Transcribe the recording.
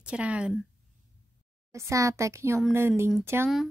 ច្រើន។ ដោយសារតែខ្ញុំនៅនេះអញ្ចឹង។